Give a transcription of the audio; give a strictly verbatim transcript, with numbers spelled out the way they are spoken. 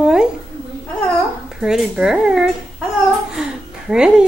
Hello. Pretty bird. Hello. Pretty.